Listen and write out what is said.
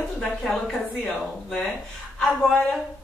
Daquela ocasião, né? Agora,